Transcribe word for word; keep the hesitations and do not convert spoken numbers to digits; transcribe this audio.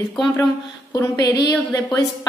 Eles compram por um período, depois